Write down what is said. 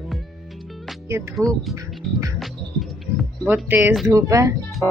ये धूप बहुत तेज धूप है।